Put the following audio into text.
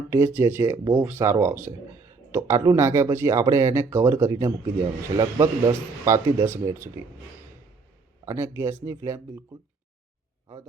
Test જે છે બહુ સારો આવશે. તો આટલું નાખ્યા પછી આપણે એને કવર કરીને મૂકી દેવાનું છે લગભગ 5થી 10 મિનિટ સુધી, અને ગેસની ફ્લેમ બિલકુલ. હવે.